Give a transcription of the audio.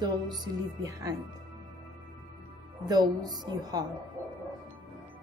Those you leave behind, those you harm.